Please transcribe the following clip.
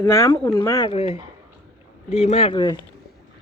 น้ำอุ่นมากเลย ดีมากเลย